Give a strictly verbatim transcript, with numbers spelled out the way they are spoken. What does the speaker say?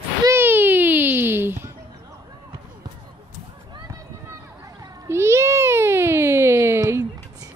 Three. Yay!